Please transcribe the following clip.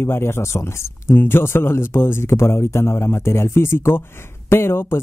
Varias razones. Yo solo les puedo decir que por ahorita no habrá material físico, pero pues.